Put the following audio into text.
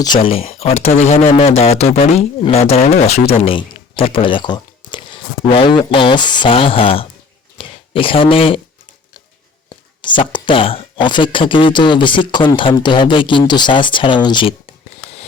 চলে, অর্থাৎ এখানে আমরা দাঁড়াতেও পারি, না দাঁড়ালেও অসুবিধা নেই। তারপরে দেখো ওয়াও কফ ফা হা, এখানে সাক্তা অপেক্ষাকৃত বেশিক্ষণ থামতে হবে, কিন্তু শ্বাস ছাড়া উচিত।